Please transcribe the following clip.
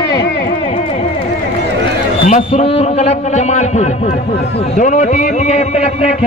Masroor club Jamalpur, दोनों team के अपने अपने।